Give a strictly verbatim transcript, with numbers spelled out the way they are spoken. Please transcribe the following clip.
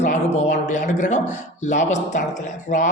ராகு பகவானுடைய அனுகிரகம் லாபஸ்தானத்தில். ரா.